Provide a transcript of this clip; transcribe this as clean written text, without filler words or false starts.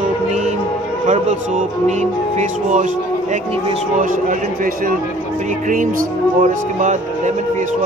Neem herbal soap, neem face wash, acne face wash, urgent facial, फिर ये creams और इसके बाद lemon face wash.